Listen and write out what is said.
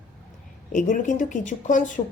এগুলো কিন্তু কিছুক্ষণ।